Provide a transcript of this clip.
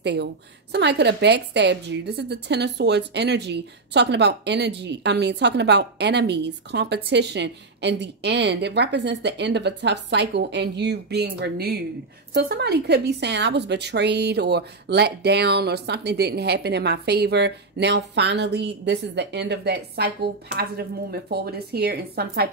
Somebody could have backstabbed you. This is the Ten of Swords energy, talking about energy. I mean, talking about enemies, competition, and the end. It represents the end of a tough cycle and you being renewed. So somebody could be saying, I was betrayed or let down or something didn't happen in my favor. Now, finally, this is the end of that cycle. Positive movement forward is here in some type